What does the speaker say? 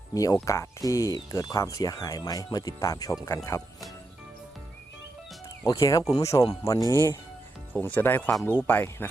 มีโอกาสที่เกิดความเสียหายไหมมาติดตามชมกันครับ โอเคครับคุณผู้ชมวันนี้ คงจะได้ความรู้ไปนะ